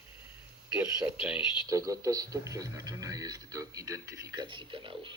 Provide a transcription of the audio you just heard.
Pierwsza część tego testu przeznaczona jest do identyfikacji kanałów.